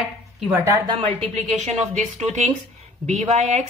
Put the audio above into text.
What are the multiplication of these two things? Byx.